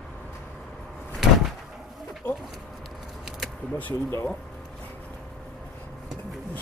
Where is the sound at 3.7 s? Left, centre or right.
Left.